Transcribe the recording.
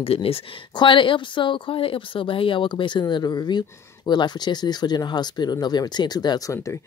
Goodness. Quite an episode, quite an episode. But hey, y'all, welcome back to another review with Life with Chessie. This for General Hospital, November 10, 2023.